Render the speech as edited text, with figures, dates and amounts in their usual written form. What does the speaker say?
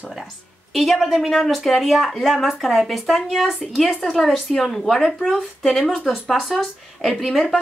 Horas. Y ya para terminar nos quedaría la máscara de pestañas y esta es la versión waterproof. Tenemos dos pasos. El primer paso